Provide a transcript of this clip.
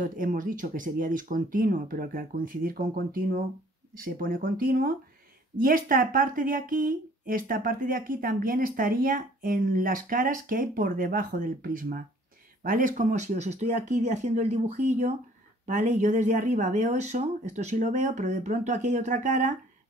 Hemos dicho que sería discontinuo, pero que al coincidir con continuo se pone continuo. Y esta parte de aquí también estaría en las caras que hay por debajo del prisma, ¿vale? Es como si os estoy aquí haciendo el dibujillo, ¿vale? Y yo desde arriba veo eso, esto sí lo veo, pero de pronto aquí hay otra cara.